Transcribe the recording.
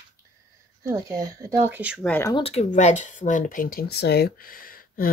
Like a darkish red. I want to go red for my underpainting, so.